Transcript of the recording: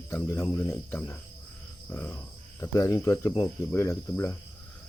Hitam, dia dah mula nak hitam dah. Tapi hari ni cuaca pun okey, bolehlah kita belah.